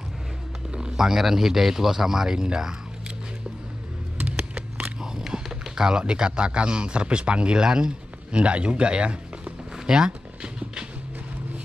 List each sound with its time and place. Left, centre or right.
0.7 s a man's voice: right
4.8 s speech: centre